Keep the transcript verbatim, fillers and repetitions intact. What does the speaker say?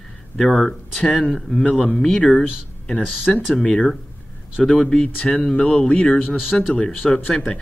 There are ten millimeters in a centimeter, so there would be ten milliliters in a centiliter. So same thing.